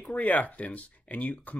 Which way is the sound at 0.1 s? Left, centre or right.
Left.